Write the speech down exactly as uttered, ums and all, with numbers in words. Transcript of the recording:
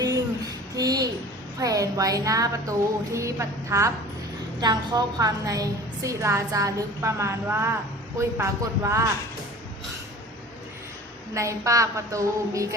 ลิ่งที่แขวนไว้หน้าประตูที่ประทับ ดังข้อความในศิลาจารึกประมาณว่า อุ้ยปรากฏว่า ในปากประตูมี